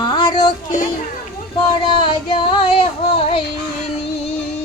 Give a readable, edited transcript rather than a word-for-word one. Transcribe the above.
আরও কি পরাজয় হয়নি।